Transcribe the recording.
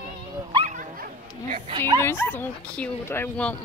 See, they're so cute. I want